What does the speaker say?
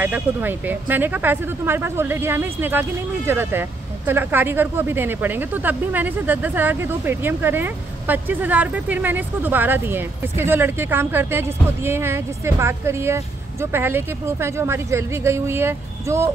था खुद वहीं पे। मैंने कहा पैसे तो तुम्हारे पास ऑलरेडी आए हैं, इसने कहा कि नहीं मुझे जरूरत है, कारीगर को अभी देने पड़ेंगे। तो तब भी मैंने इसे 10-10 हज़ार के दो पेटीएम करे हैं, 25,000 रुपये फिर मैंने इसको दोबारा दिए हैं। इसके जो लड़के काम करते हैं जिसको दिए हैं, जिससे बात करी है, जो पहले के प्रूफ हैं, जो हमारी ज्वेलरी गई हुई है, जो।